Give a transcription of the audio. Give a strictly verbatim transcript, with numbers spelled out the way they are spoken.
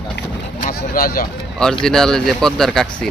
মাছের রাজা। অরিজিনাল যে পদ্মার কাকসি।